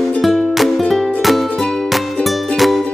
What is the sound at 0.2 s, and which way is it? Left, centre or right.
Music, centre.